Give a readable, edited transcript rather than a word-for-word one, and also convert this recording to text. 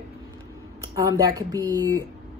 That could be